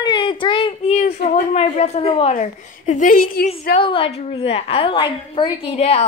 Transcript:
103 views for holding my breath underwater. Thank you so much for that. I'm like freaking out.